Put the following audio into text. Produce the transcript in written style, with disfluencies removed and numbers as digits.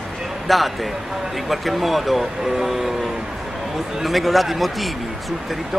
Date in qualche modo, non vengono dati motivi sul territorio.